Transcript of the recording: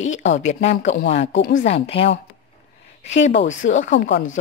Ở Việt Nam Cộng Hòa cũng giảm theo. Khi bầu sữa không còn.